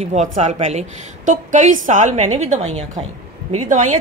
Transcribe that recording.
बहुत साल पहले, तो कई साल मैंने भी दवाइयाँ खाई, मेरी दवाइयाँ।